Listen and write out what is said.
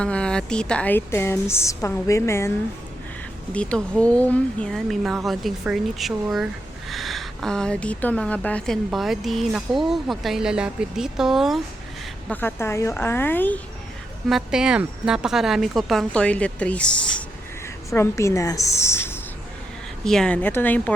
Mga tita items pang women. Dito home, yan, may mga konting furniture. Dito mga bath and body. Naku, huwag tayong lalapit dito. Baka tayo ay matempt. Napakarami ko pang toiletries from Pinas. Yan, ito na yung